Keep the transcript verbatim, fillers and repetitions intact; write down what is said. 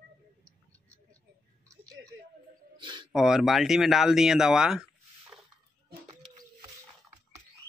और बाल्टी में डाल दिए दवा।